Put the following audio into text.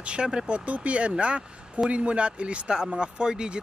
Syempre po, 2 PM na, kunin mo na at ilista ang mga 4-digit.